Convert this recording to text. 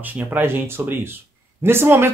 Tinha pra gente sobre isso. Nesse momento